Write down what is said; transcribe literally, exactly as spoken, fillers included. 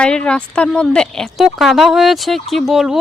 বাইরের রাস্তার মধ্যে এত কাদা হয়েছে কি বলবো।